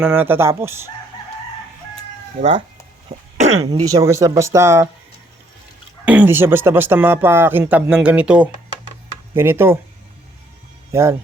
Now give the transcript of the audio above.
Na natatapos. Di ba? Hindi siya basta-basta mapakintab ng ganito. Ganito. Yan.